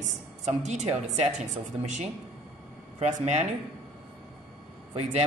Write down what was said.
Some detailed settings of the machine. Press menu. For example,